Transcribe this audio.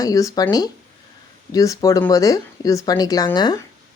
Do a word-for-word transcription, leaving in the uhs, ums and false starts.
Use பண்ணி juice போடும்போது use பண்ணிக்கலாங்க.